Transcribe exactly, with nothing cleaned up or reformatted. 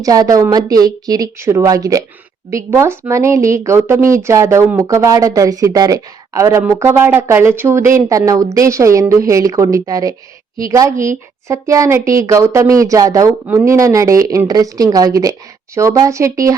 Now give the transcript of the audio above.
ಜಾಧವ್ ಮಧ್ಯೆ ಕಿರಿಕ್ ಶುರುವಾಗಿದೆ. Big boss ಮನೆಯಲ್ಲಿ ಗೌತಮಿ ಜಾಧವ್ ಮುಖವಾಡ ಧರಿಸಿದ್ದಾರೆ. ಅವರ ಮುಖವಾಡ ಕಳಚುವುದೇ ತನ್ನ ಉದ್ದೇಶ ಎಂದು ಹೇಳಿಕೊಂಡಿದ್ದಾರೆ. ಹೀಗಾಗಿ ಸತ್ಯ ನಟಿ ಗೌತಮಿ ಜಾಧವ್ ಮುಂದಿನ ನಡೆ ಇಂಟ್ರೆಸ್ಟಿಂಗ್ ಆಗಿದೆ. ಶೋಭಾ ಶೆಟ್ಟಿ.